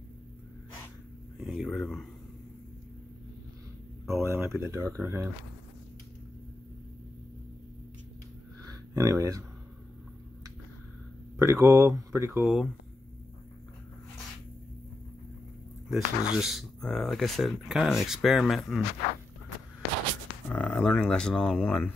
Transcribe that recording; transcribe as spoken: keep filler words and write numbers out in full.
You get rid of them. Oh, that might be the darker kind. Anyways, pretty cool, pretty cool. This is just, uh, like I said, kind of an experiment and uh, a learning lesson all in one.